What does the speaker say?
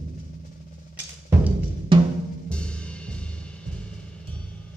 (no speech)